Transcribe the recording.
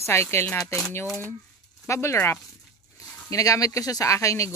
Cycle natin yung bubble wrap. Ginagamit ko siya sa aking negosyo.